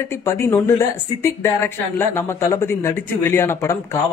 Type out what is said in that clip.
2011ல சித்திக் டைரக்ஷன்ல நம்ம தளபதி நடிச்சு வெளியான படம்.